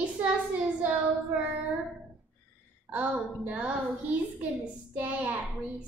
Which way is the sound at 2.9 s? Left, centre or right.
Right.